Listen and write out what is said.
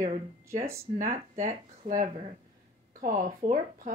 You're just not that clever. Call 4.